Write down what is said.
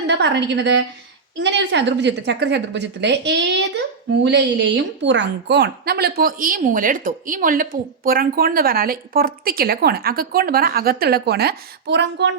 എന്താ പറഞ്ഞിരിക്കുന്നത്? ഇങ്ങനെ ഒരു ചതുർഭുജത്തെ, ചക്രചതുർഭുജത്തിലെ ഏത് മൂലയിലെയും പുറംകോൺ. നമ്മളിപ്പോൾ ഈ മൂല എടുത്തു. ഈ മൂലയുടെ പുറംകോൺ എന്ന് പറഞ്ഞാൽ പുറത്തേക്കുള്ള കോണ്, അകക്കോൺ എന്ന് പറഞ്ഞാൽ അകത്തുള്ള കോണ്, പുറംകോൺ.